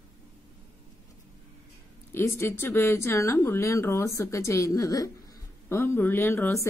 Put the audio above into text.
ഈ സ്റ്റിച്ച് ഉപയോഗിച്ചാണ് bullion rose ഒക്കെ ചെയ്യുന്നത്. അപ്പോൾ ബുള്ളിയൻ റോസ്.